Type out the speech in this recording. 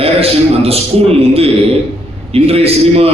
Direction, அந்த school வந்து இன்றைய சினிமா.